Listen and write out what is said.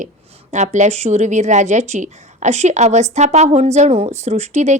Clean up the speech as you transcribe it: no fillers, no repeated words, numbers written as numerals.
आपल्या शूरवीर राजाची अशी अवस्था पाहून जणू सृष्टी.